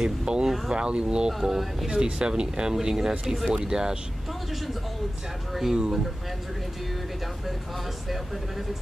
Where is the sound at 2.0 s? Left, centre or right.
Right.